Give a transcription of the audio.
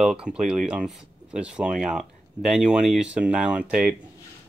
Completely is flowing out. Then you want to use some nylon tape.